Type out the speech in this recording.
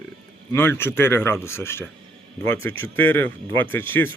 0,4 градуса ще. 24, 26.